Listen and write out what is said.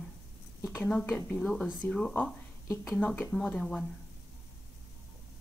It cannot get below a 0 or it cannot get more than 1.